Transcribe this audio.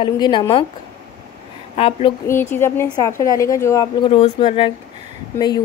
डालूँगी नमक। आप लोग ये चीज़ अपने हिसाब से डालिएगा जो आप लोग रोज़मर्रा में यूज़।